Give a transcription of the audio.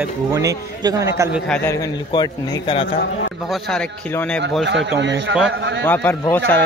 घुगनी, जो कि मैंने कल भी खाया था लेकिन रिकॉर्ड नहीं करा था। बहुत सारे खिलौने बोल सकता हूँ मैं इसको, वहाँ पर बहुत सारे।